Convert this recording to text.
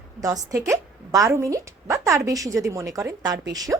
10 থেকে 12 মিনিট বা তার বেশি যদি মনে করেন তার বেশিও।